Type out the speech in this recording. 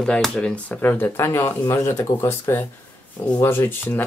Bodajże, więc naprawdę tanio i można taką kostkę ułożyć